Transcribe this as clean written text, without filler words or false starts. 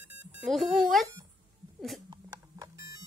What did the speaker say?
What?